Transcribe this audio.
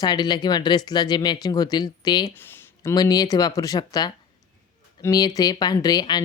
साडीला किंवा ड्रेसला जे मॅचिंग होतील ते मणी येथे वापरू शकता. मी येथे पांढरे आणि